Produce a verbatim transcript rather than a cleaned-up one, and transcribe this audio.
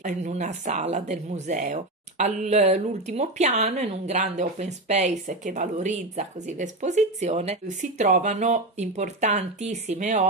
in una sala del museo. All'ultimo piano, in un grande open space che valorizza così l'esposizione, si trovano importantissime